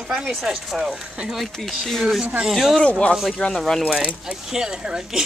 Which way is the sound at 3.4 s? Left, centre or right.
Centre.